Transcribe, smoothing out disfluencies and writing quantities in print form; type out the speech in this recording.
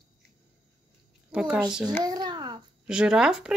Показывай. Жираф. Жираф.